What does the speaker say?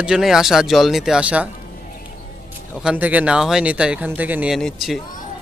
জন্যই আসা, জল নিতে আসা। ওখান থেকে নেওয়া হয়নি, তাই এখান থেকে নিয়ে নিচ্ছি।